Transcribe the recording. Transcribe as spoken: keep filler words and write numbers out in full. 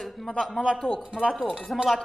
Молоток, молоток, за молотком.